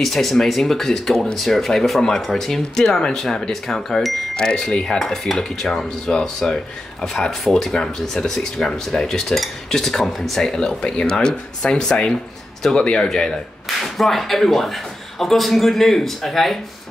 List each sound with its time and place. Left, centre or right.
0.0 s speech: centre
2.8 s speech: centre